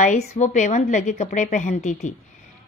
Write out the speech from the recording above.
वो पेवंद लगे कपड़े पहनती थी।